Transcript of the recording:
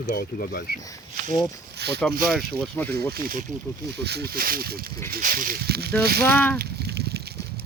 Сюда, вот туда дальше. Оп, вот там дальше, вот смотри, вот тут, вот тут, вот тут, вот тут, вот тут, вот всё, здесь смотри. Два.